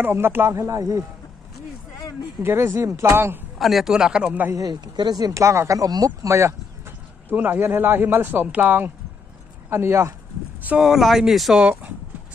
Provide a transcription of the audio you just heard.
Kan awmna tlang helai hi Gerizim tlang a nia, tunah kan awmna hi hei Gerizim tlangah kan awm mup mai a, tunah hian helai hi Malsawm tlang a ni a, saw lai mi saw.